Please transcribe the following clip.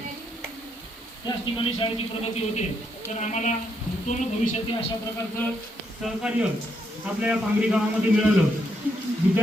त्याच ठिकाणी शाळेची प्रगती होते. तर आम्हाला भूतो न भविष्याती अशा प्रकारचं सहकार्य आपल्या या पांगरी गावामध्ये मिळालं.